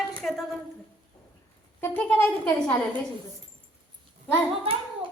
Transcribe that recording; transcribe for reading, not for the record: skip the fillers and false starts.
का ठीक आहे, नाही त्या दिवशी आलेलं रेशनचं. नाही.